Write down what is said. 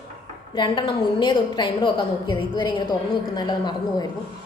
രണ്ടെണ്ണം മുന്നേ തൊട്ട് ടൈമർ വെക്കാൻ നോക്കിയത്, ഇതുവരെ ഇങ്ങനെ തുറന്നു വെക്കുന്നല്ലാതെ മറന്നുപോയായിരുന്നു.